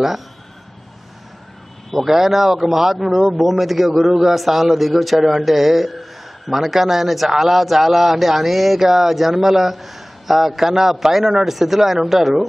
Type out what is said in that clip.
ఒక ఆయన ఒక మహాత్ముడు భూమి మీదకి గురువుగా స్థానంలో దిగొచ్చాడు అంటే మనకన్నా ఆయన చాలా చాలా అంటే అనేక జన్మల కన్నా పైన ఉన్న స్థితిలో ఆయన ఉంటారు.